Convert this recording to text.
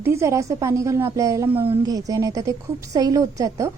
अगदी जरासं पाणी घालून आपल्याला मळून घ्यायचं आहे, नाही तर ते खूप सैल होत जातं.